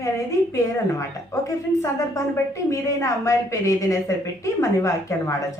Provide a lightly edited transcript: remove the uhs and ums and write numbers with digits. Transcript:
అనేది పేరు అన్నమాట. ఓకే ఫ్రెండ్స్, సందర్భాన్ని బట్టి మీరైనా అమ్మాయిల పేరు ఏదైనా సరే పెట్టి మన వాక్యాన్ని వాడచ్చు.